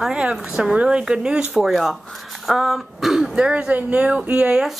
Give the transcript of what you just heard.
I have some really good news for y'all. There is a new EAS